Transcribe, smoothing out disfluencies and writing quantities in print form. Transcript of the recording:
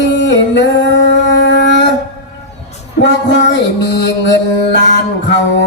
เนอ ว่าค่อยมีเงินล้านเข้า